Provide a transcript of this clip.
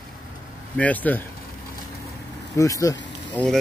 Master booster, all that.